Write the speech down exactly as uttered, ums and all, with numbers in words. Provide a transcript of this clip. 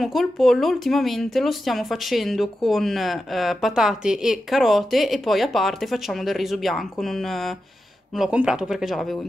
Col pollo ultimamente lo stiamo facendo con eh, patate e carote e poi a parte facciamo del riso bianco, non, non l'ho comprato perché già l'avevo in